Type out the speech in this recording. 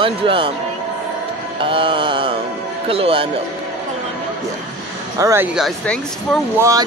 One drum. Kahlua milk. Kahlua milk? Yeah. All right, you guys. Thanks for watching.